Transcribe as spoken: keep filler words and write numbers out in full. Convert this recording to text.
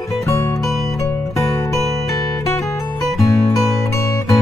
(no speech)